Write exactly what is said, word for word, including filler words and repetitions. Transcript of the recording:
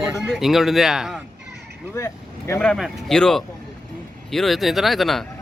ఇంకా ఉంటుందా? నువ్వే cameraman. Hero hero ఇతను ఇతనా ఇతనా?